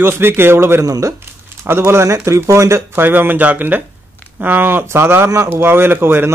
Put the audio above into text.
USB cable വരുന്നുണ്ട്. അതുപോലെ തന്നെ 3.5 mm ജാക്കിന്റെ സാധാരണ ഹുവാവേയിലൊക്കെ വരുന്ന